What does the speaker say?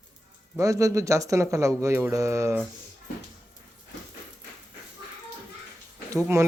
बस बस बस, जास्त नका लावू ग एवढं तूप.